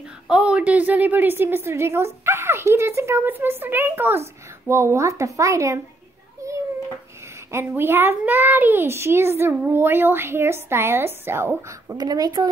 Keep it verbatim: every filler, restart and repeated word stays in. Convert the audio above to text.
Oh, does anybody see Mister Dinkles? Ah, he doesn't come with Mister Dinkles. Well, we'll have to fight him. And we have Maddie. She's the royal hairstylist, so we're gonna make a